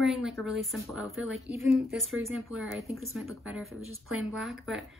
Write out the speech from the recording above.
Wearing like a really simple outfit, like even this for example, or I think this might look better if it was just plain black, but